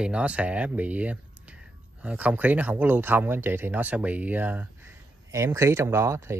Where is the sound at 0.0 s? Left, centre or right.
Centre.